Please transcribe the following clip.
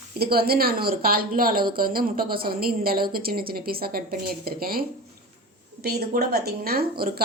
இதுக்கு வந்து நான் ஒரு 1/4 கிலோ அளவுக்கு வந்து முட்டைக்கோஸை வந்து இந்த அளவுக்கு சின்ன சின்ன பீஸாக கட் பண்ணி எடுத்திருக்கேன். இப்போ இது கூட பார்த்திங்கன்னா ஒரு